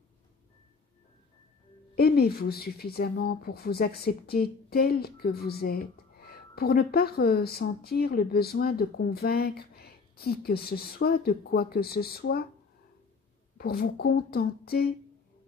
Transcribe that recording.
Aimez-vous suffisamment pour vous accepter tel que vous êtes, pour ne pas ressentir le besoin de convaincre qui que ce soit de quoi que ce soit, pour vous contenter.